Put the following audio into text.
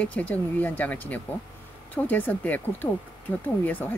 기획재정위원장을 지내고 초재선 때 국토교통위에서.